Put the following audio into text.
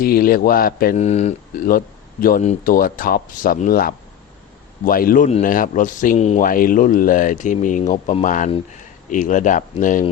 ที่เรียกว่าเป็น รถยนต์ตัวท็อปสำหรับ วัยรุ่นนะครับ รถซิ่งวัยรุ่นเลยที่มีงบประมาณอีกระดับหนึ่ง